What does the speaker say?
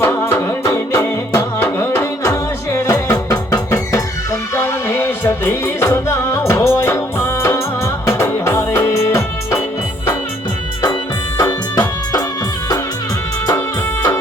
પાઘડીને પાઘડીના શેડે પંચાલની સધી સદા હોય મારી હારે.